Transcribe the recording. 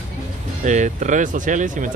Redes sociales y mensajes.